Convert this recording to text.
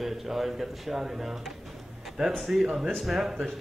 Bitch. Oh, he's got the shotty now. That's the, on this map, the